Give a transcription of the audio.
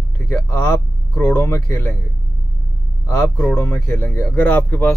ठीक है, आप करोड़ों में खेलेंगे, आप करोड़ों में खेलेंगे। अगर आपके पास।